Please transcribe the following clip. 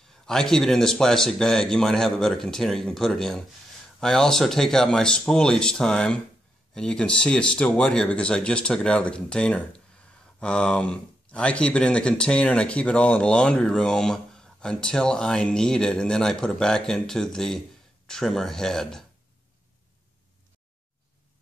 I keep it in this plastic bag. You might have a better container you can put it in. I also take out my spool each time, and you can see it's still wet here because I just took it out of the container. I keep it in the container and I keep it all in the laundry room until I need it, and then I put it back into the trimmer head.